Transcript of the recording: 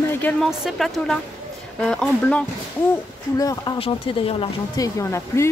On a également ces plateaux-là en blanc ou couleur argentée. D'ailleurs, l'argenté, il n'y en a plus.